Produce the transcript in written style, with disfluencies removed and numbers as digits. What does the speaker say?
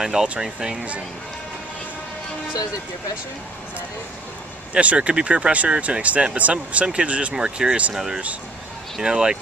Mind-altering things. And so is it peer pressure? Is that it? Yeah, sure. It could be peer pressure to an extent, but some kids are just more curious than others. You know, like.